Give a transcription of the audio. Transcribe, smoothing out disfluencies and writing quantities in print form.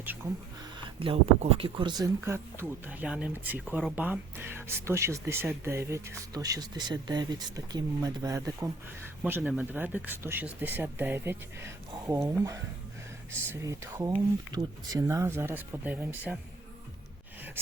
Для упаковки корзинка. Тут глянемо ці короба. 169, 169 з таким медведиком. Може, не медведик, 169. Home. Sweet Home. Тут ціна, зараз подивимося.